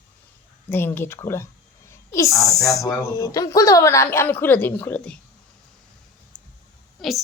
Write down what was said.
দেখেন গেট খোলা। ইস, আর ব্যথা হয় তো। তুমি খুলতে পারবে না, আমি খুলে দিই, আমি খুলে দিই। ইস।